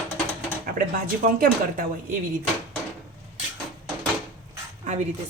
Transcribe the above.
આપણે ભાજી પાઉં કેમ કરતા હોય એવી રીતે, આવી રીતે.